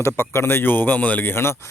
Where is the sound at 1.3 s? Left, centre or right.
Left.